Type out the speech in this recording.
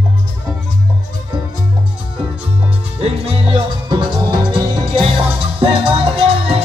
En medio de un hormiguero te voy.